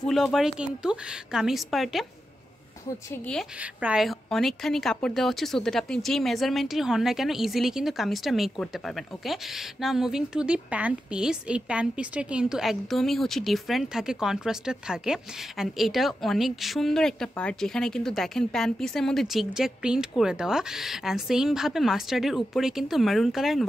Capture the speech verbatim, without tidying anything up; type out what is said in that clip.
ফুল ওভারে কিন্তু কামিজ পার্টে হচ্ছে গিয়ে প্রায় অনেকখানি কাপড় দেওয়া হচ্ছে, সো that আপনি যেই মেজারমেন্টেরই হন না কেন ইজিলি কিন্তু কামিজটা মেক করতে পারবেন। Okay, now moving to the pant piece. এই প্যান্ট পিসটা কিন্তু একদমই হচ্ছে ডিফারেন্ট থাকে, কন্ট্রাস্টেড থাকে। অ্যান্ড এটা অনেক সুন্দর একটা পার্ট, যেখানে কিন্তু দেখেন প্যান্ট পিসের মধ্যে জিগজ্যাগ প্রিন্ট করে দেওয়া অ্যান্ড সেমভাবে মাস্টার্ডের উপরে কিন্তু maroon colour and.